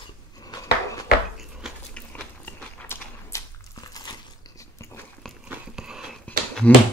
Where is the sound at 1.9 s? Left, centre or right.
Centre.